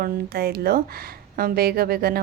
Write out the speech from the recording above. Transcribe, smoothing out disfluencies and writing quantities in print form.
ಇದ್ಲು. ಬೇಗ ಬೇಗನೆ.